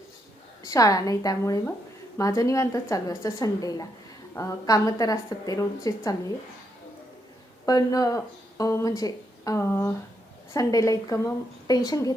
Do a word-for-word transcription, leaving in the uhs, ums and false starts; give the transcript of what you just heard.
शाळा नाही, त्यामुळे मग माझं निवांतच चालू असतं संडेला. कामं तर असतात, ते रोजचेच चालू आहे, पण म्हणजे संडेला इतकं मग टेन्शन घेत.